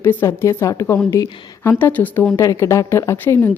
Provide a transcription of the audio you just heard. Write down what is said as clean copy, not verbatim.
సత్య సాటుగా ఉండి అంతా చూస్తూ ఉంటాడు. ఇక డాక్టర్ అక్షయ్ నుంచి.